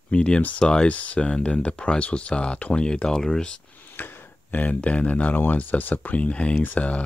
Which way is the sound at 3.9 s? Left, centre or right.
Left.